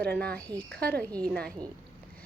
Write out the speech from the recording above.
नाही खरही नाही.